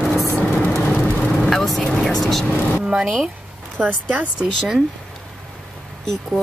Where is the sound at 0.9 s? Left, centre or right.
Left.